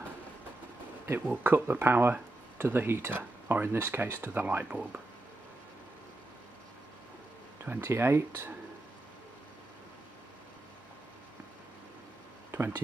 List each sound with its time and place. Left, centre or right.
1.2 s speech: right
4.6 s speech: right
7.6 s speech: right
7.9 s speech: right
12.5 s speech: right